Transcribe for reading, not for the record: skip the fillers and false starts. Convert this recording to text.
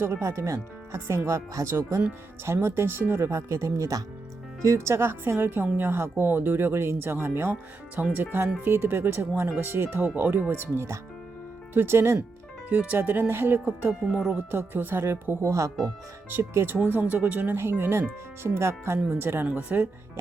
성적을 받으면 학생과 가족은 잘못된 신호를 받게 됩니다. 교육자가 학생을 격려하고 노력을 인정하며 정직한 피드백을 제공하는 것이 더욱 어려워집니다. 둘째는 교육자들은 헬리콥터 부모로부터 교사를 보호하고 쉽게 좋은 성적을 주는 행위는 심각한 문제라는 것을